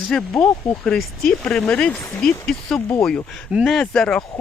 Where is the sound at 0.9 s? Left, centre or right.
Centre.